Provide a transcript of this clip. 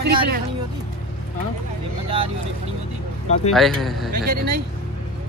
هاء هاء۔